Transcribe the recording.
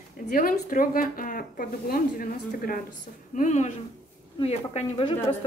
Делаем строго под углом 90 градусов. Мы можем, ну я пока не вожу, просто.